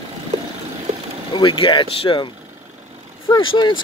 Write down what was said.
We got some fresh.